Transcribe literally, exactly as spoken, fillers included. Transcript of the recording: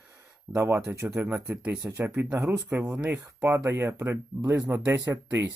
Давати чотирнадцять тисяч, а під нагрузкою в них падає приблизно десять тисяч.